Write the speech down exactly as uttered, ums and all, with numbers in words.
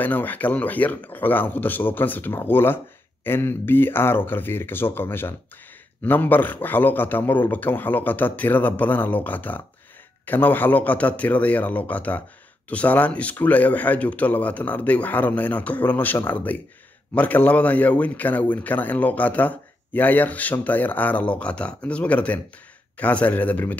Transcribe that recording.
Inaan wax kalan wax yar xoogaa aan ku darsado concept macquul ah. N B R oo kale fiiri, kasoo qabo meeshaan. Number waxaa loo qaataa mar walba, kan waxaa loo qaataa tirada badana loo qaataa, kana waxaa loo qaataa tirada yara loo qaataa. Tusaalahaan, iskuul ayaa waxaa joogto labaatan arday, waxaan rabnaa inaan ka xulano shan arday. Marka labadan yaa weyn? Kana weyn, kana in loo qaataa. Yaa yar? Shantaa yar, R loo qaataa. Intaas ma garateen? Kaasaa la yihahdaa.